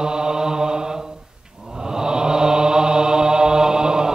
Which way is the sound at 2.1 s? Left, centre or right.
Right.